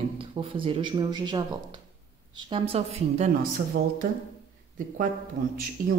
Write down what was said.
Vou fazer os meus e já volto. Chegamos ao fim da nossa volta de 4 pontos e 1.